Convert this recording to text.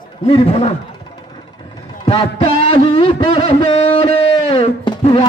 மீறி போனா தக்காளி பழம் போலே.